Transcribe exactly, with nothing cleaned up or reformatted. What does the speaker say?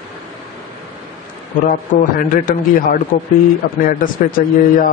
और आपको hand written की हार्ड कॉपी अपने एड्रेस पे चाहिए या।